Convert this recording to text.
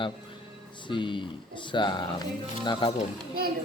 43นะครับผม